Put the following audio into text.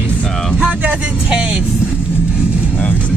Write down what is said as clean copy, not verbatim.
Oh. How does it taste?